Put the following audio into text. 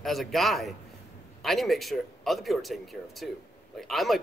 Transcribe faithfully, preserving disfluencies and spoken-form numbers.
As a guy, I need to make sure other people are taken care of too. Like I might.